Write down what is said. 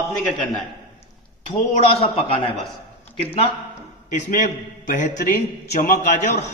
आपने क्या करना है, थोड़ा सा पकाना है बस। कितना, इसमें बेहतरीन चमक आ जाए और।